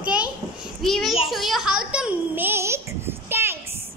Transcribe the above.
Okay, we will show you how to make tanks.